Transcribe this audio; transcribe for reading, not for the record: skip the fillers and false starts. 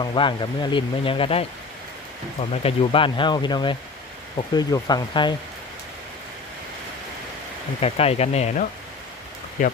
ว่างๆ ก็เมือหลิ้นเมือหยังก็ได้ เพราะมันก็อยู่บ้านเฮาพี่น้องเอ้ย บ่คืออยู่ฝั่งไทย มันก็ใกล้กันแน่เนาะ เกือบ